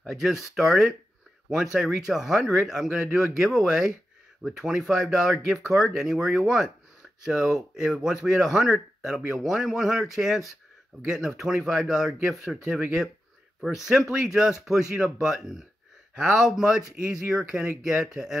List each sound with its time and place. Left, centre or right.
0.1 s a man's voice: centre
14.2 s a man's voice: centre